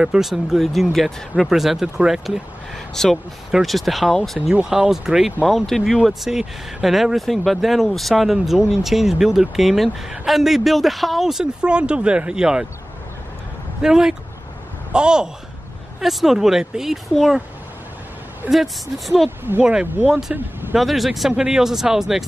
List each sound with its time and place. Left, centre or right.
0.0 s speech: centre
2.9 s speech: centre
11.6 s speech: centre
13.8 s speech: centre
16.0 s speech: centre
18.5 s speech: centre
19.6 s speech: centre
20.1 s speech: centre
21.3 s speech: centre